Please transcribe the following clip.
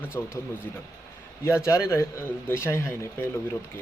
चौथो न्यूझीलंड. या चारही देशांनी हायने पहिलो विरोध.